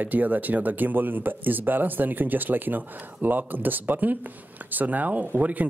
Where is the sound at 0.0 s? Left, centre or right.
Right.